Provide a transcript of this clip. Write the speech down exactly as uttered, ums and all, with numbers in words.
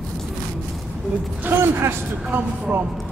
The turn has to come from.